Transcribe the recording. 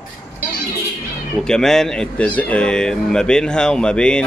وكمان ما بينها وما بين.